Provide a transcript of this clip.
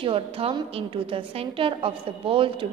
Your thumb into the center of the ball to.